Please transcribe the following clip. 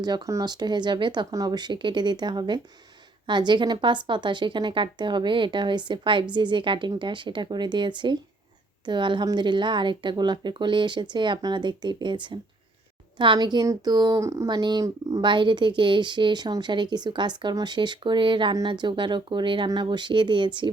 যখন নষ্ট হয়ে যাবে তখন অবশ্যই কেটে দিতে হবে। আর যেখানে 5 পাতা সেখানে কাটতে হবে। এটা হয়েছে 5G যে কাটিংটা সেটা করে দিয়েছি। তো আলহামদুলিল্লাহ আরেকটা গোলাপের কলি এসেছে, আপনারা দেখতেই পেয়েছেন। তো আমি কিন্তু মানে বাইরে থেকে এসে সংসারে কিছু কাজকর্ম শেষ করে রান্না জোগাড়ও করে রান্না বসিয়ে দিয়েছি।